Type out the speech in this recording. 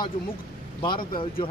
जो मुक्त भारत जो।